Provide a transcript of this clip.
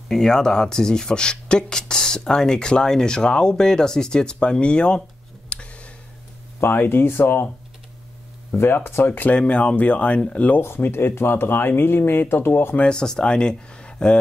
Ja, da hat sie sich versteckt. Eine kleine Schraube, das ist jetzt bei mir. Bei dieser Werkzeugklemme haben wir ein Loch mit etwa 3 mm Durchmesser. Das ist eine